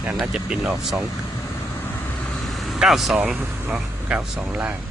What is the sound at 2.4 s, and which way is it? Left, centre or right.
Vehicle, centre.